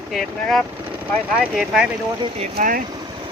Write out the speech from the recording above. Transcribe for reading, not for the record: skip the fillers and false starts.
ติดนะครับไฟท้ายติดไหมไปดูที่ติดไหม